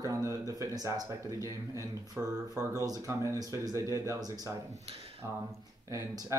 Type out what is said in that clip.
On the fitness aspect of the game, and for our girls to come in as fit as they did, that was exciting. And